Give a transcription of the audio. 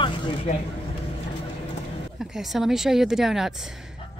Okay, so let me show you the donuts.